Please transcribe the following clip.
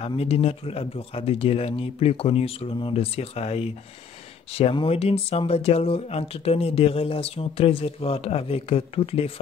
À Médinatoul Abdou Qadir Djilani, plus connu sous le nom de Sikhaï. Cheikh Mouhidine Samba Diallo entretenait des relations très étroites avec toutes les